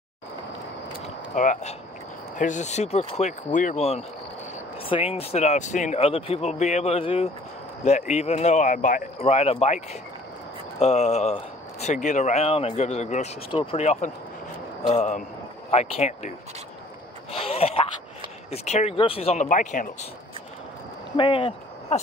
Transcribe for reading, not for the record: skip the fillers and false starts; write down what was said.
All right, here's a super quick weird one. Things that I've seen other people be able to do that even though I ride a bike to get around and go to the grocery store pretty often, I can't do. Is carry groceries on the bike handles. Man, I